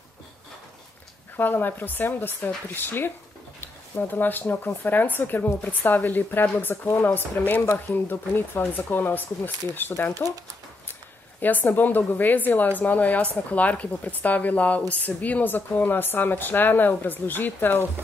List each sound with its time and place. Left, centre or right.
1.3 s speech: left
4.1 s speech: left